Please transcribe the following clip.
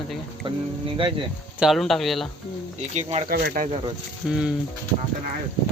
पण निघायचे. चालून टाकलेला. एक एक मडका भेटायचा रोज. आता नाही होत.